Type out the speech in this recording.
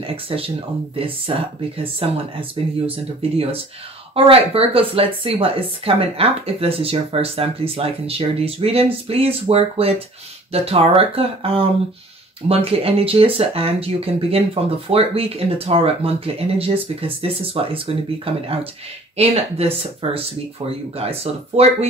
Extension on this because someone has been using the videos. All right, Virgos, let's see what is coming up. If this is your first time, please like and share these readings. Please work with the Tarot monthly energies, and you can begin from the fourth week in the Tarot monthly energies, because this is what is going to be coming out in this first week for you guys. So the fourth week.